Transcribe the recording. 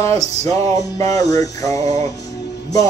Bless America.